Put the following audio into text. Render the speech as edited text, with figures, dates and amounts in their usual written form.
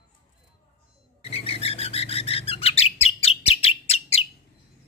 (no speech)